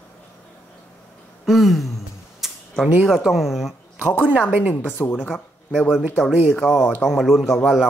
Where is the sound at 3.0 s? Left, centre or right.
Centre.